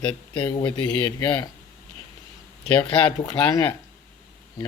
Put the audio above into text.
แต่เจออุบัติเหตุก็ แคล้วคลาดทุกครั้งอ่ะ